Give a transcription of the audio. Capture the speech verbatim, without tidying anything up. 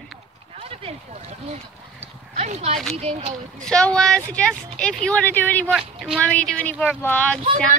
That would have been horrible. I'm glad you didn't go with your. So, uh, suggest if you want to do any more, want me to do any more vlogs down.